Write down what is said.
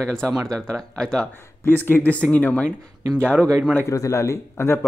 ಕೆಲಸ ಮಾಡ್ತಾ ಇರ್ತಾರೆ, ಆಯಿತಾ? Please keep this thing in your mind. ನಿಮ್ಗೆ ಯಾರೂ ಗೈಡ್ ಮಾಡೋಕ್ಕಿರೋದಿಲ್ಲ ಅಲ್ಲಿ, ಅಂದರೆ.